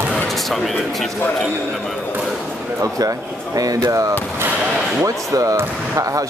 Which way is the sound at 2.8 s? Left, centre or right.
Right.